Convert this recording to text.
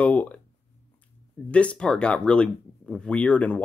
So this part got really weird and